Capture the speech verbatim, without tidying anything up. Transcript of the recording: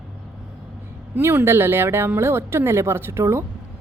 ഇനി ഉണ്ടല്ലോ അല്ലേ അവിടെ? നമ്മൾ ഒറ്റൊന്നല്ലേ പറിച്ചിട്ടുള്ളൂ.